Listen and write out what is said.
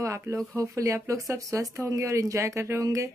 आप लोग होपफुली आप लोग सब स्वस्थ होंगे और एंजॉय कर रहे होंगे।